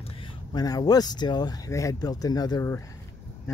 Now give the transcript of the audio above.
When I was still, they had built another.